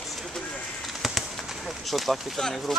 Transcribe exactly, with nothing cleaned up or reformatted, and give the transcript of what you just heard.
Що тактика на игру?